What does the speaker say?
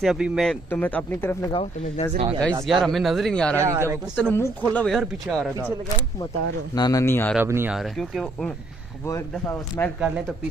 अभी मैं तुम्हें अपनी तरफ लगाऊं, तुम्हें नजर नहीं आ रहा। यार हमें नजर ही नहीं आ रहा। कुत्ते ने मुंह खोला हुआ यार, पीछे आ रहा था। पीछे लगाओ, बता रहा हूं। ना ना नहीं आ रहा, अब नहीं आ रहा, क्योंकि वो एक दफा स्मेल कर ले तो।